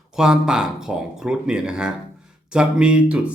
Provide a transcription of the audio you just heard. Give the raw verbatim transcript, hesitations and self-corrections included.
ความต่างของครุฑเนี่ยนะฮะจะมีจุด